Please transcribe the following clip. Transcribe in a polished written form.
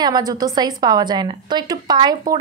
আমার জুতো সাইজ পাওয়া যায় না। তো একটু পায়ে পরে।